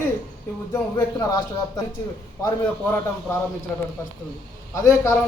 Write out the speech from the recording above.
ఈ ఉద్యమం ఉవ్వెత్తున రాష్ట్ర వ్యాప్తంగా వారి మీద పోరాటం ప్రారంభించినటువంటి పరిస్థితి ఉంది. అదే కాలంలో.